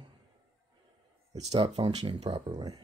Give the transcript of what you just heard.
It stopped functioning properly.